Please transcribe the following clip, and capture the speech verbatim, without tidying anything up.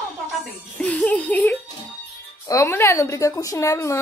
Ô, mulher, não briga com chinelo, não.